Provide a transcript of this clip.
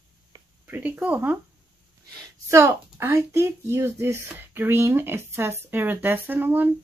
Pretty cool, huh? So I did use this green, it says iridescent one.